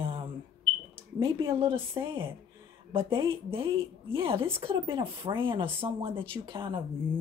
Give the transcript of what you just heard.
Maybe a little sad. But they, yeah, this could have been a friend or someone that you kind of